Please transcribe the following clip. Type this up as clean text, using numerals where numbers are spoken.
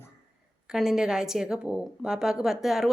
കണ്ണിൻ്റെ കാഴ്ചയൊക്കെ പോവും. ബാപ്പാക്ക് 10-60.